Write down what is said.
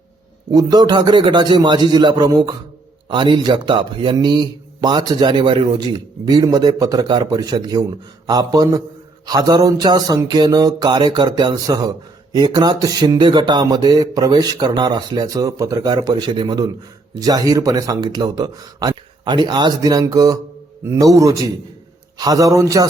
उद्धव ठाकरे गटाचे माजी जिल्हाप्रमुख अनिल जगताप यांनी 5 जानेवारी रोजी बीडमध्ये पत्रकार परिषद घेऊन आपण हजारोंच्या संख्येनं कार्यकर्त्यांसह एकनाथ शिंदे गटामध्ये प्रवेश करणार असल्याचं पत्रकार परिषदेमधून जाहीरपणे सांगितलं होतं आणि आज दिनांक 9 रोजी हजारोंच्या